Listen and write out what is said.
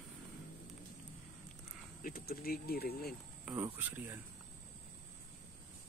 Itu keur digiring lain. Oh, keserian.